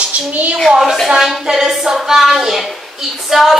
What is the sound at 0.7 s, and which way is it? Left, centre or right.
A woman's voice, centre.